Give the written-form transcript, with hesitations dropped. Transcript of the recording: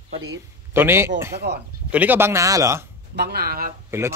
พอดี ตัวนี้ โปรดซะก่อน ตัวนี้ก็บางนาเหรอ บางนาครับ เป็นรถ